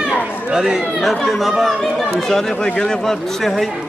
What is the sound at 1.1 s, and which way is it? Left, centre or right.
A man's voice, centre.